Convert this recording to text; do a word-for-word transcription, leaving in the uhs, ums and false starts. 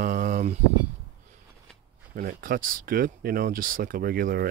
Um, and it cuts good, you know, just like a regular.